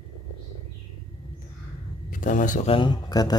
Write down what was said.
Kita masukkan kata